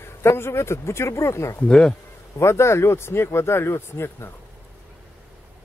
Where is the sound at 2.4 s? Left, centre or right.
Left.